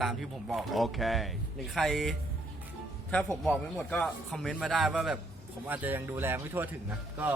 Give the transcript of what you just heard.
ตามที่ผมบอก Okay. หรือใคร ถ้าผมบอกไม่หมดก็คอมเมนต์มาได้ว่าแบบผมอาจจะยังดูแลไม่ทั่วถึงนะก็